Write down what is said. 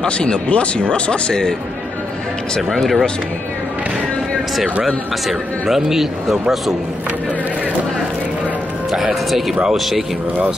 I seen the blue, I seen Russell. I said, run me the Russell one. I said, run me the Russell one. I had to take it, bro. I was shaking, bro.